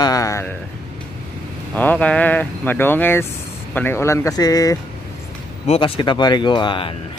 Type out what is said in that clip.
Okay, madongis. Panay ulan kasi. Bukas kita paliguan.